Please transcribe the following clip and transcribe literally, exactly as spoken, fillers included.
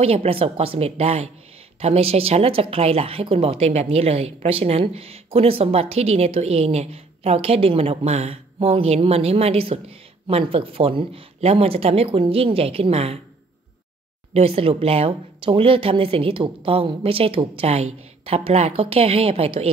ยังประสบความสำเร็จได้ ถ้าไม่ใช่ฉันแล้วจะใครล่ะให้คุณบอกตัวเองแบบนี้เลยเพราะฉะนั้นคุณสมบัติที่ดีในตัวเองเนี่ยเราแค่ดึงมันออกมา มองเห็นมันให้มากที่สุด มันฝึกฝน แล้วมันจะทำให้คุณยิ่งใหญ่ขึ้นมา โดยสรุปแล้วจงเลือกทำในสิ่งที่ถูกต้องไม่ใช่ถูกใจ ถ้าพลาดก็แค่ให้อภัยตัวเอง